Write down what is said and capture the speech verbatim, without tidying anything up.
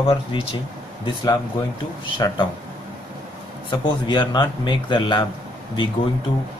Hour reaching, this lamp going to shut down. Suppose we are not make the lamp, we going to